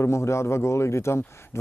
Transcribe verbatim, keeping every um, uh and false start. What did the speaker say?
Mohl dát dva góly, kdy tam.